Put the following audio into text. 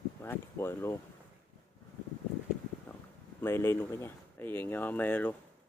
Quá tuyệt vời luôn. Mê ly luôn cả nhà. Cái vườn nho mê luôn.